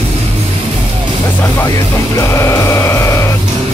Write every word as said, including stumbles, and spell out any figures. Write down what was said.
Es el gallito inglés.